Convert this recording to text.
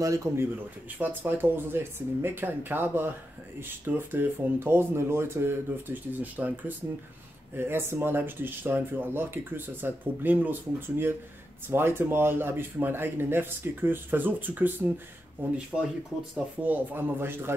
Alaikum, liebe Leute. Ich war 2016 in Mekka, in Kaaba. Ich durfte von tausenden Leuten durfte ich diesen Stein küssen. Erste Mal habe ich diesen Stein für Allah geküsst. Es hat problemlos funktioniert. Zweite Mal habe ich für meinen eigenen Nefs geküsst, versucht zu küssen. Und ich war hier kurz davor. Auf einmal war ich 3